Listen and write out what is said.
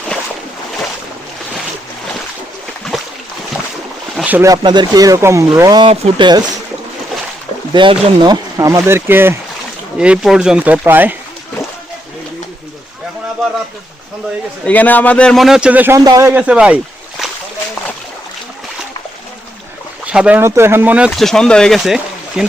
আসলে আপনাদেরকে এরকম র ফুটেজ দেওয়ার জন্য আমাদেরকে এই পর্যন্ত প্রায় এখানে আমাদের মনে হচ্ছে যে সন্ধ্যা হয়ে গেছে ভাই। সাধারণত এখন মনে হচ্ছে সন্ধ্যা হয়ে গেছে, কিন্তু।